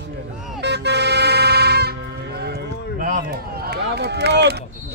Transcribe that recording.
Brawo! Brawo, Piotr!